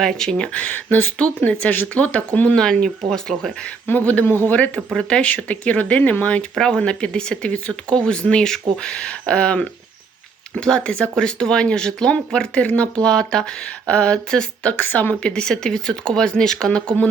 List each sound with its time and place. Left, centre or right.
0.0 s speech: centre
0.6 s speech: left
1.5 s speech: left
2.6 s speech: centre
3.1 s speech: centre
3.9 s speech: left
4.3 s a man's voice: left
4.5 s speech: left
6.6 s speech: centre
14.7 s speech: left
15.2 s speech: centre